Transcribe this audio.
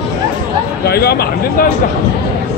야, 이거 하면 안 된다니까.